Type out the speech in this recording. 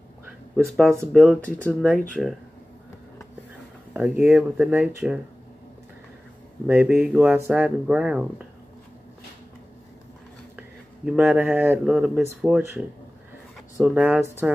Responsibility to nature. Again with the nature. Maybe you go outside and ground. You might have had a little misfortune. So now it's time.